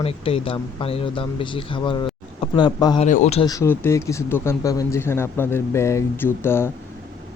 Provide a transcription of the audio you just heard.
অনেকটাই দাম, পানিরও দাম বেশি, খাবারেরও। আপনার পাহাড়ে ওঠার শুরুতে কিছু দোকান পাবেন যেখানে আপনাদের ব্যাগ, জুতা।